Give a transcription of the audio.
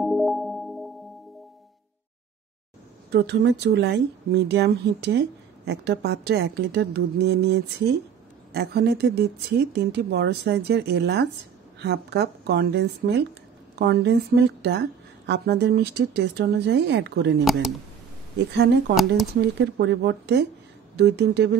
প্রথমে চুলায় মিডিয়াম হিটে একটা পাত্রে 1 লিটার দুধ নিয়ে নিয়েছি। এখন এতে দিচ্ছি 3টি বড় সাইজের এলাচ, half cup condense milk. Condense মিল্কটা আপনাদের মিষ্টির টেস্ট অনুযায়ী অ্যাড করে নেবেন। এখানে কনডেন্স মিল্কের পরিবর্তে 2-3 টেবিল